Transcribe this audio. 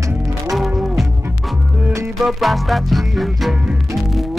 Leave up Rasta children.